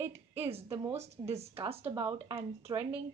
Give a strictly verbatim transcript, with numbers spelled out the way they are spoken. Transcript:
It is the most discussed about and trending.